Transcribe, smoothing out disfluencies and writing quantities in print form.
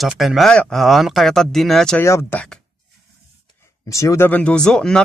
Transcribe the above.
متفقين معايا؟ ها نقيطه ديناها حتى هي بالضحك. نمشيو دابا ندوزو.